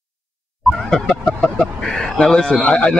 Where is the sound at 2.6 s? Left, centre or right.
Left.